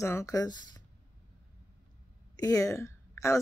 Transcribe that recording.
On, cause yeah, I was.